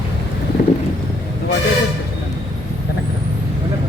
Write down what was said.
నువ్వు అటు వేసేసుకో చిన్న. వెనక్కి రా.